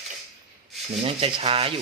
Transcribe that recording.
เหมือนยังจะช้าอยู่